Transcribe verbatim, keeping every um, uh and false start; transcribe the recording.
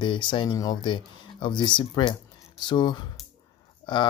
The signing of the of this player. So. Uh,